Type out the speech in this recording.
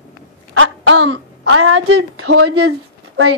I had to toy this.